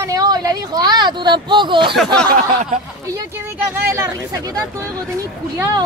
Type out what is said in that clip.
Y le dijo, ah, tú tampoco. Y yo quedé cagada de la risa, ¿qué tanto ego tenés, culiao?